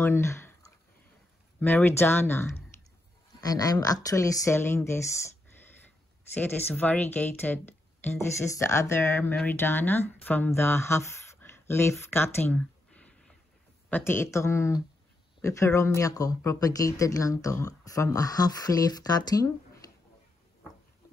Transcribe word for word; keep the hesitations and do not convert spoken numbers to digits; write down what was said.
Meridana. And I'm actually selling this. See, it is variegated. And this is the other Meridana from the half leaf cutting. Pati itong peperomia ko, propagated lang to from a half leaf cutting.